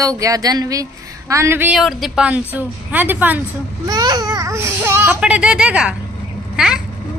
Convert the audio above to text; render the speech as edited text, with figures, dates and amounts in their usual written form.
हो गया जनवी, अनवी और दीपांशु है। दीपांशु कपड़े दे देगा हैं?